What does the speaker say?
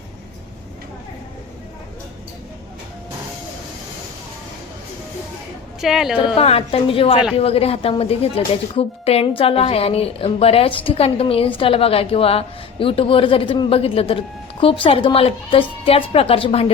चलो. तर पहा, आता मी जे वाटी वगैरे हातामध्ये घेतलं त्याची खूप ट्रेंड चालू आहे आणि बऱ्याच ठिकाणी तुम्ही इन्स्टाला बघा किंवा युट्यूबवर जरी तुम्ही बघितलं तर खूप सारे तुम्हाला त्याच प्रकारचे भांडे.